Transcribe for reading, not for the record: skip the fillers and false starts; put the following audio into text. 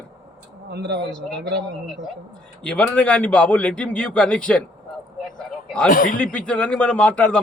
ఆంధ్ర వాళ్ళు సార్, రఘురామ. ఎవరైనా కానీ బాబు, let him give connection. ఆ బిల్ ఇప్పించడానికి మనం మాట్లాడదాం.